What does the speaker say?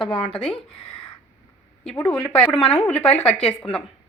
బాగుంటుంది. ఇప్పుడు మనం ఉల్లిపాయలు కట్ చేసుకుందాం.